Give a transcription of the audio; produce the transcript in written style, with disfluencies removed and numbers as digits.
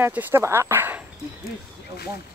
Just about. This one.